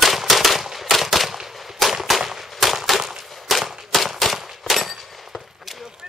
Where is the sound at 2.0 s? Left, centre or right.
Centre.